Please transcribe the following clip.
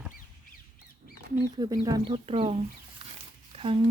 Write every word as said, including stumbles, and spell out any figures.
นี่คือเป็นการทดลอง ครั้ง